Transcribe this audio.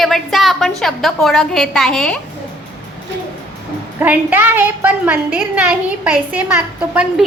शेवटचा आपण शब्द कोडं घेत आहे. घंटा आहे पण मंदिर नाही, पैसे मागतो पण.